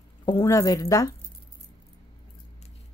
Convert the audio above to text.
O una verdad.